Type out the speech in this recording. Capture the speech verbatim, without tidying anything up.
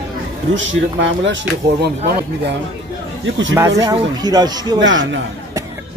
روش شیر، معمولا شیر خرما می‌دم. من می‌دم یه کوچولو. مزه همون پیراشکی. نه نه.